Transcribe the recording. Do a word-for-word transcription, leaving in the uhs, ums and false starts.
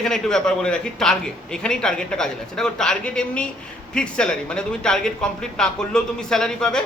এখানে একটু ব্যাপার বলে রাখি, টার্গেট, এখানেই টার্গেটটা কাজে লাগছে। দেখো, টার্গেট এমনি ফিক্সড স্যালারি, মানে তুমি টার্গেট কমপ্লিট না করলেও তুমি স্যালারি পাবে।